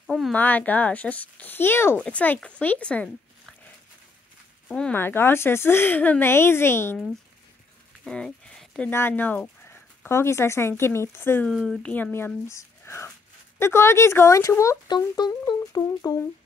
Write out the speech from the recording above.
Oh my gosh, that's cute. It's like freezing. Oh my gosh, this is amazing. I did not know. Corgi's like saying, give me food, yum yums. The corgi's going to walk. Dong, dong, dong, dong, dong.